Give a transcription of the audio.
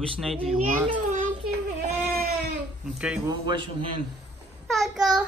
Which snake do you want? Okay, go wash your hand. I go.